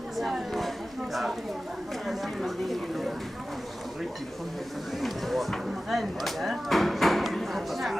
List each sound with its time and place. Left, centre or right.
0.2 s speech: centre
2.0 s speech: centre
5.0 s a sound: centre